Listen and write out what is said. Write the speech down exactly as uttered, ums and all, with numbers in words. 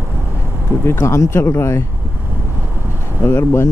क्योंकि काम चल रहा है। अगर बंद।